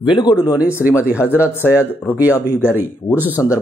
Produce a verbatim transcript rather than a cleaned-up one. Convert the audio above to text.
వెలుగోడులోని శ్రీమతి హజరత్ సయ్యద్ రుకియాబీ గారి ఉరుసు సందర్భంగా.